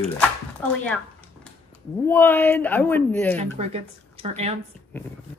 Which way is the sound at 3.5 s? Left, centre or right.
Centre.